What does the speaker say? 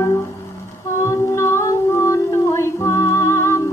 คนน้องทนด้วยความ